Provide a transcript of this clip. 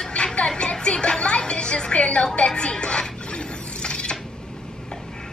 Think I'm petty, but my vision's clear, no fetty.